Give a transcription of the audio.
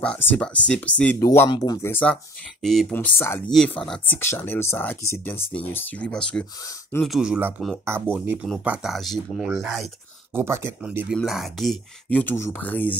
Se dwa m pou m fè sa, e pou m salye fanatik chanèl sa a ki se Density News TV, paske nou toujou la pou nou abòne, pou nou pataje, pou nou like. Gon pakèt moun depi m lage, yo toujou prezan.